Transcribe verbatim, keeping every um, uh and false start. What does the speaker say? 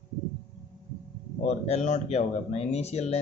और L not क्या होगा अपना इनिशियल लेंथ।